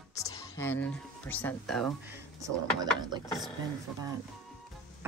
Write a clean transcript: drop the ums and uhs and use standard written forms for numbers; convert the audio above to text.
10% though. It's a little more than I'd like to spend for that.